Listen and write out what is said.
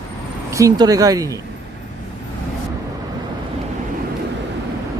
筋トレ帰りに。